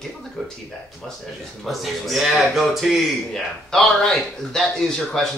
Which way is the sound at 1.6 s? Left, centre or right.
Centre.